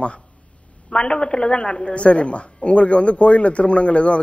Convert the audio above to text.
மண்டபத்துல தான் நடந்தது. சரிம்மா, உங்களுக்கு வந்து கோயிலில் திருமணங்கள் எதுவும்?